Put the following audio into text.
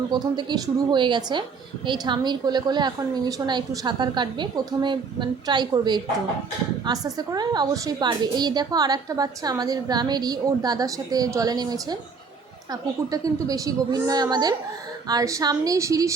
প্রথম থেকেই শুরু হয়ে গেছে। এই ঠাম্মির কোলে কোলে এখন মিমিসোনা একটু সাঁতার কাটবে, প্রথমে মানে ট্রাই করবে একটু, আস্তে আস্তে করে অবশ্যই পারবে। এই দেখো আর একটা বাচ্চা আমাদের গ্রামেরই, ওর দাদার সাথে জলে নেমেছে। আর পুকুরটা কিন্তু বেশি গভীর নয় আমাদের। আর সামনেই শিরিষ।